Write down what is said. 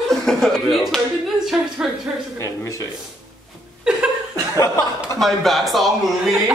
Can you twerk in this? Twerk, twerk, twerk, twerk. Yeah, let me show you. My back's all moving.